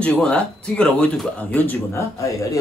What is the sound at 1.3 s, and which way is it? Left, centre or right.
Speech, left.